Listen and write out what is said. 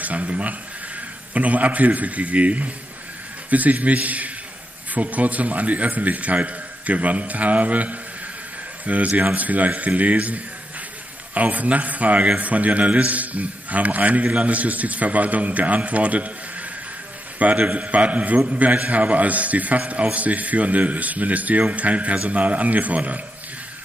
Gemacht und um Abhilfe gegeben, bis ich mich vor kurzem an die Öffentlichkeit gewandt habe. Sie haben es vielleicht gelesen. Auf Nachfrage von Journalisten haben einige Landesjustizverwaltungen geantwortet, Baden-Württemberg habe als die Fachaufsicht führendes Ministerium kein Personal angefordert.